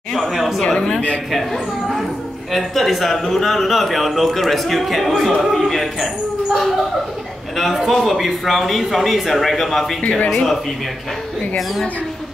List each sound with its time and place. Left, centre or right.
0.1 s a sound: centre
0.7 s speech: left
1.3 s a man's voice: centre
7.5 s a man's voice: centre
10.0 s speech: left